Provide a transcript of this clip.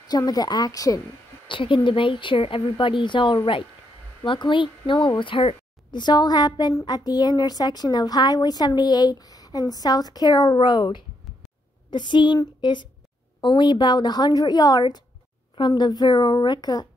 Jump into action, checking to make sure everybody's alright. Luckily, no one was hurt. This all happened at the intersection of Highway 78 and South Carroll Road. The scene is only about 100 yards from the Villarica